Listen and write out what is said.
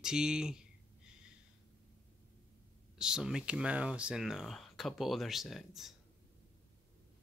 Some Mickey Mouse, and a couple other sets.